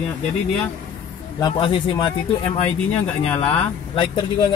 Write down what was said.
Jadi dia lampu ACC mati itu MID-nya nggak nyala, lighter juga nggak.